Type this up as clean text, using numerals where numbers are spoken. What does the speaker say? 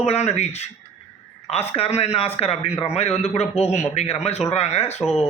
குளோபலான reach, ஆஸ்கார்னா என்ன Oscar அப்படின்ற மாதிரி வந்து கூட போகும் அப்படிங்கிற மாதிரி சொல்கிறாங்க. ஸோ.